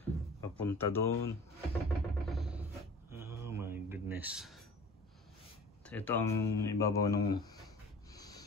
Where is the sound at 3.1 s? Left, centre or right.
Centre.